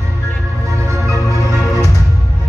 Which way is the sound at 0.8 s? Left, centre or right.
Right.